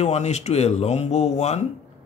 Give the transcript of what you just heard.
1:L, লম্ব 1।